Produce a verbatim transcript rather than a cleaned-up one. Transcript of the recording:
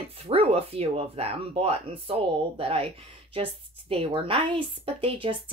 Through a few of them, bought and sold, that I just, they were nice, but they just